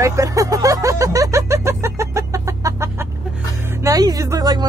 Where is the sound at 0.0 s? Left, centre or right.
Right.